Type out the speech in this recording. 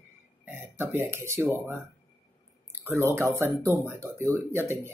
特別係騎師王啦，佢攞9分都唔係代表一定贏。